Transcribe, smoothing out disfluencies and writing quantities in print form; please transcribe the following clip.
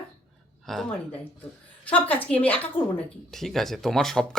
হ্যাঁ। তোমারই দায়িত্ব। সব কাজ কি আমি একা করবো নাকি? ঠিক আছে, তোমার সব।